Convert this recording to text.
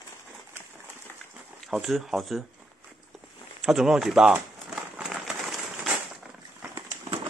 好吃，好吃。它总共有几包？